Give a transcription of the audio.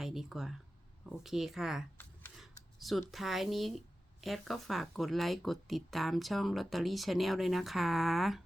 ดีกว่า โอเคค่ะ สุดท้ายนี้แอดก็ฝากกดไลค์กดติดตามช่องลอตเตอรี่ชาแนลด้วยนะคะ